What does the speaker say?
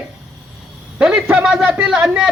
दलित समाजातील अन्याय.